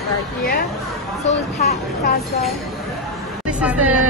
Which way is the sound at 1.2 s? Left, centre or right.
Centre.